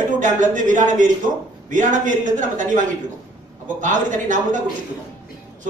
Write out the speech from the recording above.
மேட்டூர் டேம்ல இருந்து வீராணம் ஏரிக்கும், வீராணம் ஏரியில இருந்து நம்ம தண்ணி வாங்கிட்டு இருக்கோம். அப்போ காவிரி தண்ணி நாம தான் குடிச்சிட்டு இருக்கோம்.